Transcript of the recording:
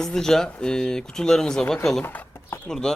Hızlıca kutularımıza bakalım. Burada.